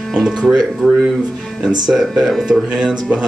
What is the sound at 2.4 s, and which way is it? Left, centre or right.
Speech, centre.